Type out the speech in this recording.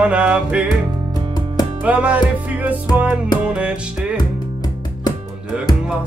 AP, weil meine Füß wollen noch net stehn. Und irgendwas